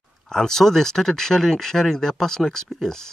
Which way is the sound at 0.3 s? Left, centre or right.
Centre.